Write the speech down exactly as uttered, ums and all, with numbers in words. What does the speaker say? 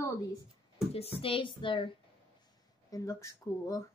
Just stays there and looks cool.